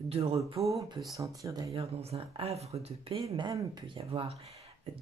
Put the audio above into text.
de repos. On peut se sentir d'ailleurs dans un havre de paix même, il peut y avoir